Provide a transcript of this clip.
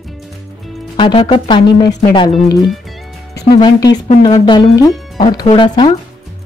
आधा कप पानी मैं इसमें डालूंगी। इसमें 1 टीस्पून नमक डालूंगी और थोड़ा सा।